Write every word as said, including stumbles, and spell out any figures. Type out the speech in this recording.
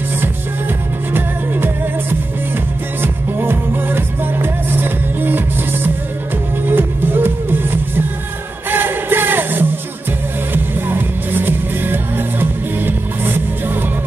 Shut up and dance with me. This woman is my destiny. She said, ooh, ooh, shut up and dance. Don't you dare look back. Just keep your eyes on me. I said you're.